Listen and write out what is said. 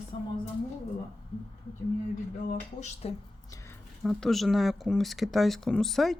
Сама замовила, потім я їй віддала кошти. Вона теж на якомусь китайському сайті.